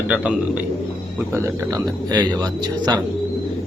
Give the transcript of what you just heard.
টান দেন ভাই, ওই পাজারটা টান দেন। এই যে বাচ্চা, স্যার।